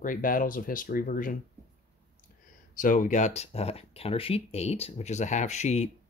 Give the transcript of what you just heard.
Great Battles of History version. So we got counter sheet 8, which is a half sheet.